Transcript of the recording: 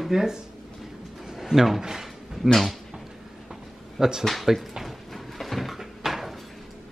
This? No. No. That's like.